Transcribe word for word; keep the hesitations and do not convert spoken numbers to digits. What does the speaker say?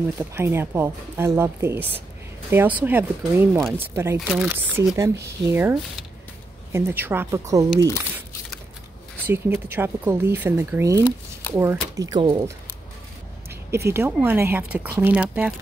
With the pineapple. I love these. They also have the green ones, but I don't see them here in the tropical leaf. So you can get the tropical leaf in the green or the gold. If you don't want to have to clean up after